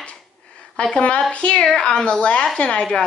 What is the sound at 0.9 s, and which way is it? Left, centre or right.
A woman's voice, left.